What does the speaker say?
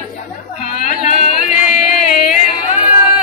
फलवे।